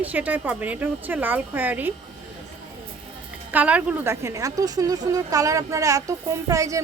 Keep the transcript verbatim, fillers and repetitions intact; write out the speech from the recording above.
সেটাই পাবেন। এটা হচ্ছে লাল খয়েরি। কালারগুলো দেখেন, এত সুন্দর সুন্দর কালার আপনারা এত কম প্রাইজের।